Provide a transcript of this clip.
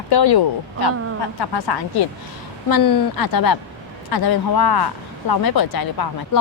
อยู่กับภาษาอังกฤษ มันอาจจะแบบอาจจะเป็นเพราะว่าเราไม่เปิดใจหรือเปล่าไหม